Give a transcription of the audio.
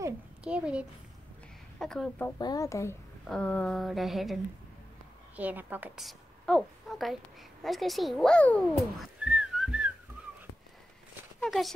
Yeah, we did. Okay, but where are they? Oh, they're hidden. Here in their pockets. Oh, okay. Let's go see. Whoa! Okay, so.